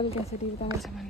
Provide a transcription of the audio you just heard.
Tinggal sama.